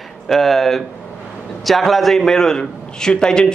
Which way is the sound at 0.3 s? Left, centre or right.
Centre.